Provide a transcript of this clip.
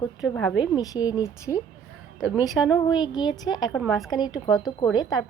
একত্রভাবে মিশিয়ে নিচ্ছি। তো মিশানো হয়ে গিয়েছে। এখন মাঝখানে একটু গত করে তারপর।